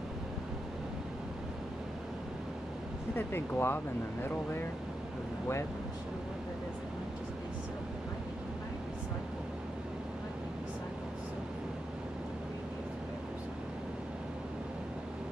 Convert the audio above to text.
See that big glob in the middle there of web? I'm not sure what that is. It might just be silk. It might recycle. It might be recycled silk from the previous web or something.